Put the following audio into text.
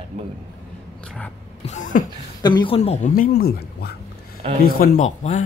80,000 ครับ แต่มีคนบอกว่าไม่เหมือนว่ะ มีคนบอกว่า